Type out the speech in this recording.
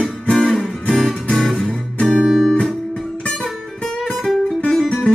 (no speech)